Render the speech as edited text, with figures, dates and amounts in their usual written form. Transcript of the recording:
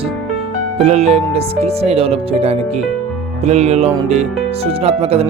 పిల్లల్లో ఉండే స్కిల్స్ని డెవలప్ చేయడానికి, పిల్లలలో ఉండే సృజనాత్మకతని.